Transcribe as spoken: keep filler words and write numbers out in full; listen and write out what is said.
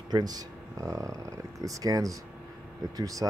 Prints, uh, it scans the two sides.